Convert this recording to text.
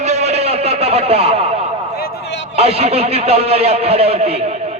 वस्ताचा पट्टा. अशी कुस्ती चालू झाली आखाड्यावरती.